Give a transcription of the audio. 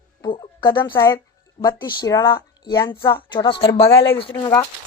कदम साहेब 32 शिराळा यांचा छोटा, तर बघायला विसरू नका.